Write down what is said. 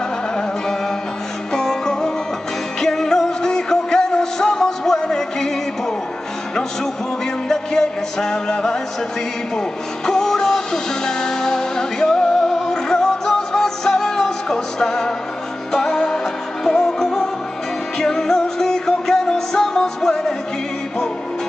Poco. Quien nos dijo que no somos buen equipo, no supo bien de quiénes hablaba ese tipo. Curo tus labios rotos, besar los costaba poco. Quien nos dijo que no somos buen equipo.